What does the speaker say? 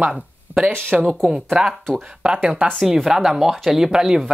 Uma brecha no contrato para tentar se livrar da morte ali, para livrar